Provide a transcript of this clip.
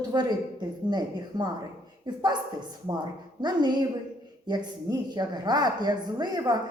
Утворити в небі хмари і впасти з хмар на ниви, як сніг, як град, як злива.